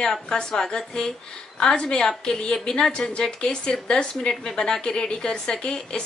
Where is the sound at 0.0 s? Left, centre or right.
Centre.